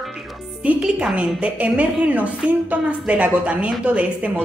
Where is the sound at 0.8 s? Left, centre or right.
Centre.